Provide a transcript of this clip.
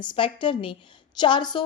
ઇન્સ્પેક્ટરની 400.